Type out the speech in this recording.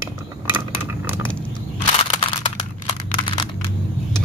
(no speech)